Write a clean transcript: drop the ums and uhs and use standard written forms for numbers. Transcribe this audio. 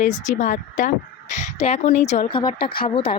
এসেছি ভাতটা। তো এখন এই জলখাবারটা খাবো, তারপর।